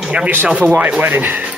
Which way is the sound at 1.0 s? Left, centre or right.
Right.